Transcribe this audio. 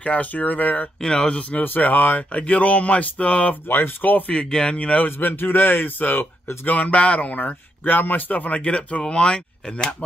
Cashier there. You know, I was just going to say hi. I get all my stuff. Wife's coffee again. You know, it's been 2 days, so it's going bad on her. Grab my stuff and I get up to the line, and that